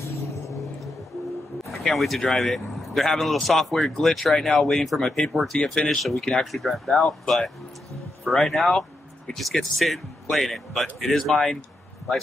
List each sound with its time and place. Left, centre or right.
1.7 s speech: centre